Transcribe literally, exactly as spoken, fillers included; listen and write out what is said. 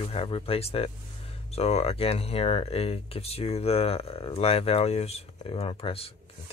You have replaced it. So again, here it gives you the live values. You wanna press continue.